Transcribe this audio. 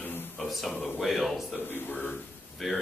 Of some of the whales that we were very